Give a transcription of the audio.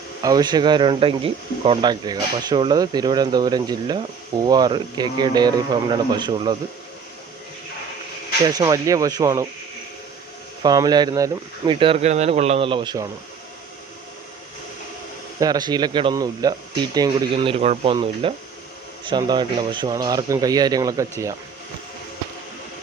ആവശ്യക്കാരുണ്ടെങ്കിൽ contact ചെയ്യുക. പശു ഉള്ളത് തിരുവനന്തപുരം ജില്ല പൂവാറ് KK diary ഫാമിലാണ് പശു ഉള്ളത്. അത്യാവശ്യം വലിയ പശുവാണ്. ഫാമിലായിരുന്നാലും വീട്ടുകാർക്കായിരുന്നാലും കൊള്ളാമെന്നുള്ള പശുവാണ്. വേറെ ശീലക്കേടൊന്നുമില്ല. തീറ്റയും കുടിക്കുന്നൊരു കുഴപ്പമൊന്നുമില്ല. ശാന്തമായിട്ടുള്ള പശുവാണ്. ആർക്കും കൈകാര്യങ്ങളൊക്കെ ചെയ്യാം.